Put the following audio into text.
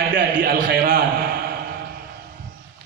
Ada di Al Khairat.